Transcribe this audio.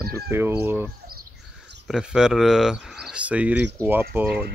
Pentru că eu prefer să irig cu apă.